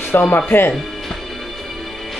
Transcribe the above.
Stole my pen.